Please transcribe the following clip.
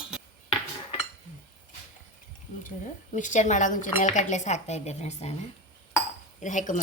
ಒಂಚೂರು ಮಿಕ್ಸ್ಚರ್ ಮಾಡುವಾಗ ಒಂಚೂರು ನೆಲಕಡಲೆ ಸಹ ಹಾಕ್ತಾಯಿದ್ದೆ ಫ್ರೆಂಡ್ಸ್ ನಾನು. ಇದು ಹಾಕೊಂಬ.